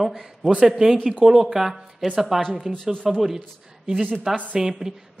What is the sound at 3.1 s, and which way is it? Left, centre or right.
Speech, centre.